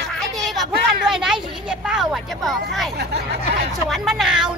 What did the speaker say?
ขายดีกับเพื่อนด้วยนะหีเยเป้าอ่ะจะบอกให้ ไอ้สวนมะนาว